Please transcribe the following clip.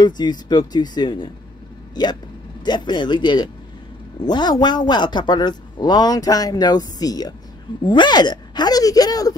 You spoke too soon. Yep, definitely did. Wow, wow, wow, Cop Brothers, long time no see. Red, how did you get out of the